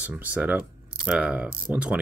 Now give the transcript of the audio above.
Some setup. 120.